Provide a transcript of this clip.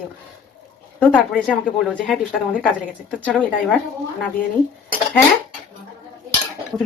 তো তারপরে এসে আমাকে বললো যে হ্যাঁ, টিপসটা তোমাদের কাজে লেগেছে। তো চলো এটা এবার নামিয়ে নিই। হ্যাঁ।